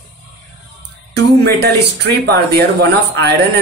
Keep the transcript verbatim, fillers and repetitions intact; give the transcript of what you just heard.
Two metal strip are there, one of iron.